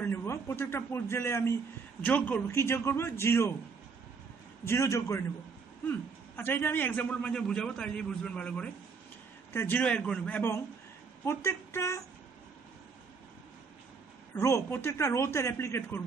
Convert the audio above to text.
নেব, প্রত্যেকটা পিক্সেলে আমি যোগ করব। কি যোগ করবো? জিরো জিরো যোগ করে নেব। আচ্ছা, এটা আমি এক্সাম্পলের মাধ্যমে বুঝাবো, তাহলেই বুঝবেন ভালো করে। তাই জিরো এক করে নেবো এবং প্রত্যেকটা রোতে রেপ্লিকেট করব।